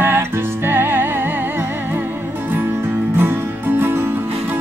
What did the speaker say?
Have to stand.